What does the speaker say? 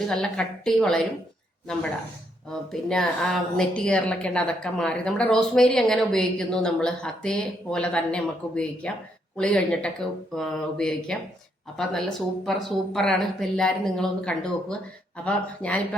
നല്ല കട്ടി വളരും നമ്മുടെ. പിന്നെ ആ നെറ്റി കയറലൊക്കെ ഉണ്ട്, അതൊക്കെ മാറി. നമ്മുടെ റോസ്മേരി എങ്ങനെ ഉപയോഗിക്കുന്നു നമ്മൾ അതേപോലെ തന്നെ നമുക്ക് ഉപയോഗിക്കാം. കുളി കഴിഞ്ഞിട്ടൊക്കെ ഉപയോഗിക്കാം. അപ്പം നല്ല സൂപ്പറാണ്. അപ്പം എല്ലാവരും നിങ്ങളൊന്ന് കണ്ടു നോക്കുക. അപ്പം ഞാനിപ്പോൾ.